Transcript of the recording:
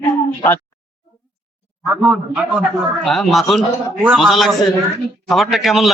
হ্যাঁ, মাখন মজা লাগছে। খাবারটা কেমন?